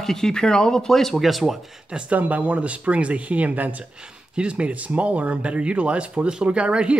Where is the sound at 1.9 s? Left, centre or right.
Centre.